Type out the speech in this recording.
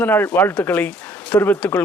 நாள் வாழ்த்துக்களை தெரிவித்துக்.